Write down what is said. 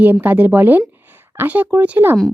M কাদের বলেন, আশা করেছিলাম।